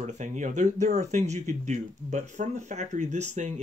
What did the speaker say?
Sort of thing. You know, there are things you could do, but from the factory, this thing